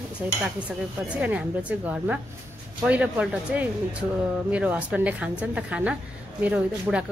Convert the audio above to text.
यसरी पाकिसकेपछि अनि हाम्रो चाहिँ घरमा पहिलोपल्ट चाहिँ मेरो हस्बेन्डले खान्छ नि त खाना, मेरो बुढाको।